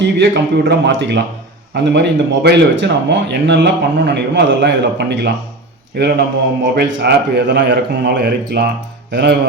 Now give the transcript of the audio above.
டிவியை கம்ப்யூட்டராக மாற்றிக்கலாம். அந்த மாதிரி இந்த மொபைலை வச்சு நம்ம என்னெல்லாம் பண்ணணும்னு நினைக்கிறோமோ அதெல்லாம் இதில் பண்ணிக்கலாம். இதில் நம்ம மொபைல்ஸ் ஆப் எதெல்லாம் இறக்கணுன்னாலும் இறக்கலாம். எதனா.